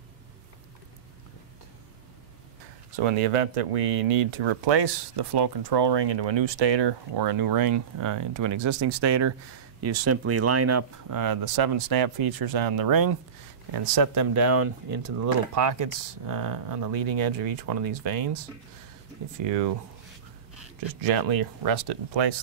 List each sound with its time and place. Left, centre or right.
3.0 s speech: right
21.1 s speech: right